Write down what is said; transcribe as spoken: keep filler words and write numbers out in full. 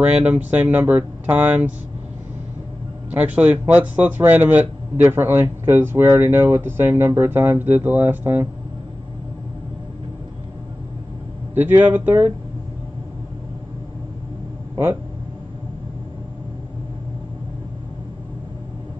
Random, same number of times. Actually, let's let's random it differently because we already know what the same number of times did the last time. Did you have a third? What?